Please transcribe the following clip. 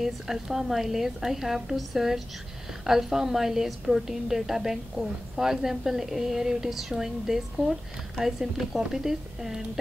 Alpha amylase, I have to search alpha amylase protein data bank code. For example, here it is showing this code. I simply copy this and